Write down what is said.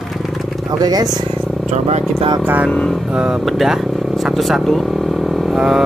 Oke guys, coba kita akan bedah satu-satu.